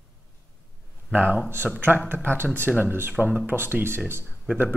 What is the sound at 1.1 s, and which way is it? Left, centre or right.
Speech, right.